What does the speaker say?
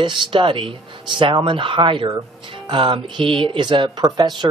This study, Salman Hyder, he is a professor.